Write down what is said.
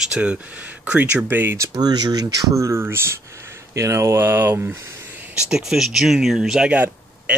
To creature baits, bruisers, intruders, you know, stickfish juniors. I got